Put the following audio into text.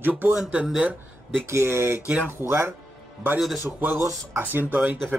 Yo puedo entender de que quieran jugar varios de sus juegos a 120